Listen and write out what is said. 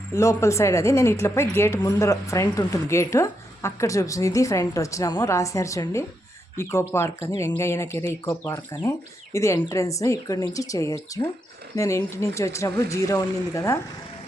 లోపల సైడ్ అది. నేను ఇట్లపై గేట్ ముందర ఫ్రంట్ ఉంటుంది గేటు, అక్కడ చూపిస్తుంది. ఇది ఫ్రంట్ వచ్చినాము, రాసినారు చూడండి ఈకో పార్క్ అని, వెంగయ్యనకెరే ఈకో పార్క్ అని. ఇది ఎంట్రన్స్, ఇక్కడ నుంచి చేయొచ్చు. నేను ఇంటి నుంచి వచ్చినప్పుడు 0 ఉండింది కదా.